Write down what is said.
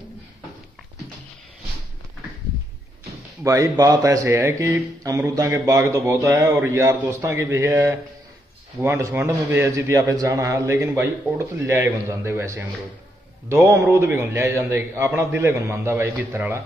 भाई बात ऐसे है कि अमरूदा के बाग तो बहुत है और यार दोस्तां के भी है, गुआंढ सुआंढ में भी है जिदी आप जाना है, लेकिन भाई ओड़ तो ल्याए कोन जांदे वैसे अमरूद, दो अमरूद भी कोन ल्याए जांदे, अपना दिल कोन मानदा भाई भीतर वाला।